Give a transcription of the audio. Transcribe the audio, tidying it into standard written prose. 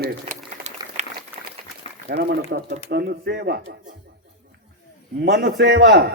याला म्हणतात तनसेवा, मनसेवा.